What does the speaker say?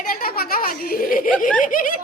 মেডেলটা ফাঁকাফাঁকি।